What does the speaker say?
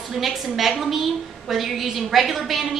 Flunixin meglumine, whether you're using regular Banamine